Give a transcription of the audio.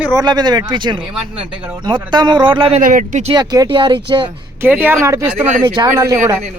రోడ్ల మీద పెట్టించిండ్రు. మొత్తము రోడ్ల మీద పెట్టించి ఆ కేటీఆర్ ఇచ్చే కేటీఆర్ నడిపిస్తున్నాడు మీ ఛానల్ని కూడా.